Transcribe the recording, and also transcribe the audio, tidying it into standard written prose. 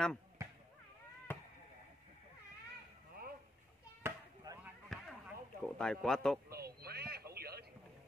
5. Cổ tay quá tốt.